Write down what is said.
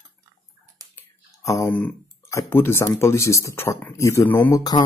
I put example, this is the truck. If the normal car